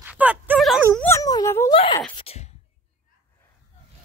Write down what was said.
But there was only one more level left.